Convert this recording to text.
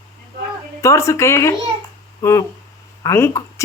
ತೋರ್ಸು ಕೈಯಾಗೆ. ಹ್ಞೂ, ಹಂಗೆ.